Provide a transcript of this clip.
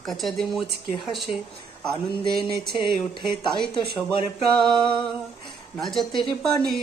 কাঁচাদে মুচকে হাসে, আনন্দে নেচে ওঠে তাই তো সবার প্রাণ। নাজাতের বাণী।